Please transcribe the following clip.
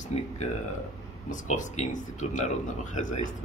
Выпускник Московский институт народного хозяйства.